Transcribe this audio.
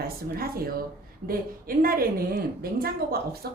말씀을 하세요. 근데 옛날에는 냉장고가 없었.